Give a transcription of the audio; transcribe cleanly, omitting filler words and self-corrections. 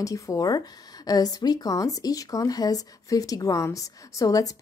24, 3 cans, each can has 50 grams. So let's